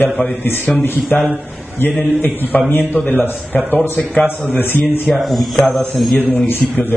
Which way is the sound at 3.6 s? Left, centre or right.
Right.